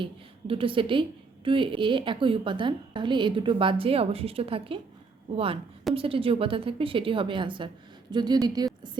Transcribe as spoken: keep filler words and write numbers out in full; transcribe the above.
দুটো সেটেই টু এ একই উপাদান, তাহলে এ দুটো বাদ যেয়ে অবশিষ্ট থাকে ওয়ান। প্রথম সেটে যে উপাদান থাকবে সেটি হবে অ্যান্সার। যদিও দ্বিতীয়।